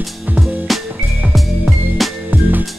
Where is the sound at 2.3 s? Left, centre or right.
Right.